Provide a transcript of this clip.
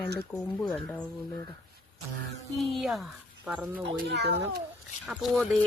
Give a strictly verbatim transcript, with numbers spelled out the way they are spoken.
രണ്ട് കൊമ്പ് കണ്ടോ പുള്ളിയുടെ? ഈയാ, പറന്നു പോയിരിക്കുന്നു. അപ്പോൾ ദേ.